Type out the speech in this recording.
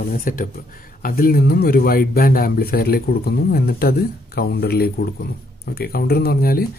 പറഞ്ഞ സെറ്റപ്പ്. അതിൽ നിന്നും ഒരു വൈഡ് ബാൻഡ് ആംപ്ലിഫയറിലേക്ക് കൊടുക്കുന്നു, എന്നിട്ട് അത് കൗണ്ടറിലേക്ക് കൊടുക്കുന്നു. ഓക്കെ, കൗണ്ടർ എന്ന് പറഞ്ഞാൽ